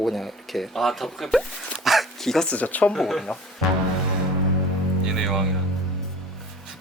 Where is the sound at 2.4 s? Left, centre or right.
Left.